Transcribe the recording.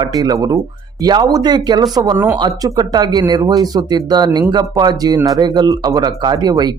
ಪಾಟೀಲ್ ಅವರು ಯಾವುದೇ ಕೆಲಸವನ್ನು ಅಚ್ಚುಕಟ್ಟಾಗಿ ನಿರ್ವಹಿಸುತ್ತಿದ್ದ ನಿಂಗಪ್ಪ ಜಿ ನರೇಗಲ್ ಅವರ ಕಾರ್ಯವೈಖರಿ.